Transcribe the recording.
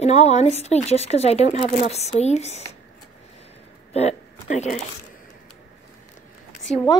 In all honesty, just because I don't have enough sleeves. But, okay. See, one.